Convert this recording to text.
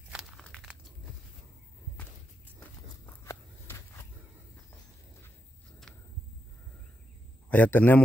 Allá tenemos.